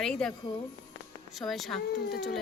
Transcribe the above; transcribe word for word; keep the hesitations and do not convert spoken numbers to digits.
এই দেখো সবাই শাক তুলতে চলে।